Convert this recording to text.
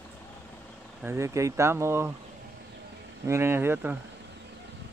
Así que ahí estamos. Miren ese otro.